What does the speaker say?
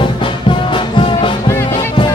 (no speech)